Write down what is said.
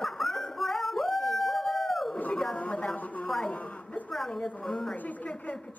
Miss Browning. She does without, she's crazy. Miss Browning is a little crazy. She's cuckoo.